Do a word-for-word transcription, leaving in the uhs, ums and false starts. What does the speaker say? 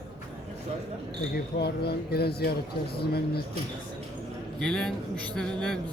Peki fuardan gelen ziyaretçiler sizi memnun etti mi? Gelen müşteriler.